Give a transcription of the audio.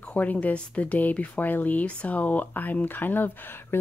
Recording this the day before I leave, so I'm kind of really